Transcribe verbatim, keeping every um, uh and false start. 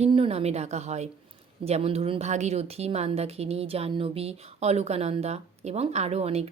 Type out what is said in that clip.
ভিন্ন নামে ডাকা হয়, যেমন ধরুন ভাগীরথী, মন্দাকিনী, জাহ্নবী, অলকানন্দা এবং আরও অনেক।